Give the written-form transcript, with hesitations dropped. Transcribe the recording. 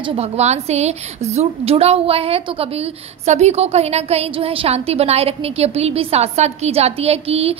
जो भगवान से जुड़ा हुआ है, तो कभी सभी को कहीं ना कहीं जो है शांति बनाए रखने की अपील भी साथ साथ की जाती है कि।